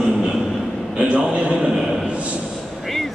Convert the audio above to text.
Natalia Jimenez.